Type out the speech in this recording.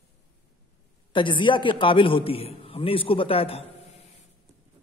तजज़िया के काबिल होती है, हमने इसको बताया था।